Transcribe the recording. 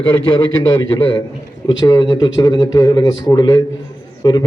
കളിക്കാറൊക്കെ ഉണ്ടായിരിക്കും അല്ലേ? ഉച്ച കഴിഞ്ഞിട്ട് ഉച്ച തിരിഞ്ഞിട്ട് അല്ലെങ്കിൽ സ്കൂളിൽ ഒരു.